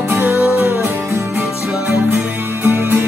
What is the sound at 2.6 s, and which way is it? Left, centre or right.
Music, right.